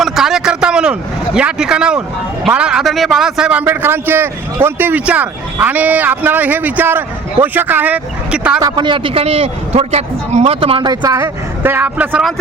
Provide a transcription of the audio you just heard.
कार्यकर्ता म्हणून या ठिकाणाहून आदरणीय बाळासाहेब आंबेडकरांचे कोणते विचार आणि आपल्याला हे विचार पोषक आहेत की तात आपण या ठिकाणी थोडक्यात मत मांडायचं आहे. ते आपल्या सर्वांचं.